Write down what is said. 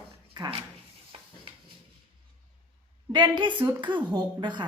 ค่ะ เด่นที่สุดคือ 6 เด้อค่ะ